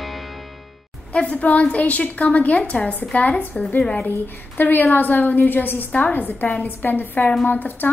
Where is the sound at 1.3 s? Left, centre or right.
Left.